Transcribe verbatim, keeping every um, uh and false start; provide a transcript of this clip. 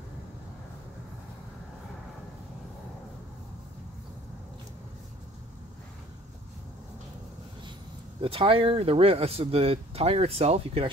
The tire, the uh, so the tire itself, you could actually